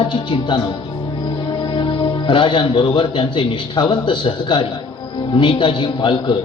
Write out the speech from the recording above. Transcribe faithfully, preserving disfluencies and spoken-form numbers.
चिंता नव्हती. राजांबरोबर त्यांचे निष्ठावंत सहकारी नेताजी पालकर.